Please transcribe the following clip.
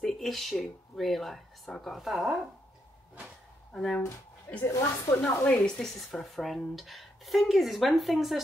The issue, really. So I've got that. And then, is it last but not least? This is for a friend. The thing is when things are